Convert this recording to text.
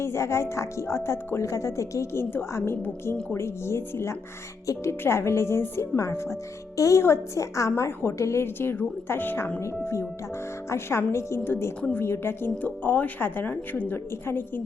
এই জায়গায় থাকি, অর্থাৎ কলকাতা থেকেই কিন্তু আমি বুকিং করে গিয়েছিলাম একটি ট্র্যাভেল এজেন্সির মারফত। এই হচ্ছে আমার হোটেলের যে রুম, তার সামনের ভিউটা। আর সামনে কিন্তু দেখুন ভিউটা কিন্তু অসাধারণ সুন্দর। এখানে কিন্তু।